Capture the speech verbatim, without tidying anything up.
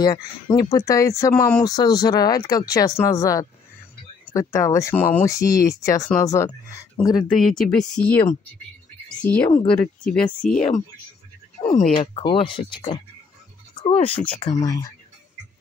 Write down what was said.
Не пытается маму сожрать, как час назад. Пыталась маму съесть час назад. Говорит, да я тебя съем. Съем, говорит, тебя съем. Ну, моя кошечка. Кошечка моя.